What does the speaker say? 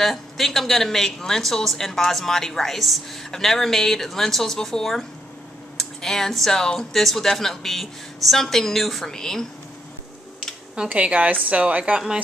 I think I'm gonna make lentils and basmati rice. I've never made lentils before, and so this will definitely be something new for me. Okay guys, so I got my